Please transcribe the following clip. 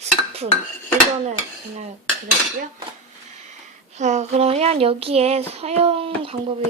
스푼. 이거는 그냥 그랬고요. 자, 그러면 여기에 사용 방법이.